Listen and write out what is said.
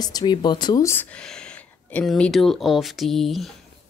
Three bottles in middle of the.